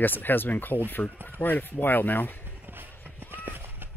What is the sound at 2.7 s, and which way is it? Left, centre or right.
Run, right.